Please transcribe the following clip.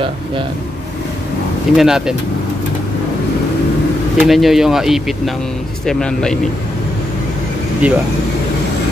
Yan. Tingnan natin. Tingnan nyo yung ipit ng sistema ng lining. Di ba?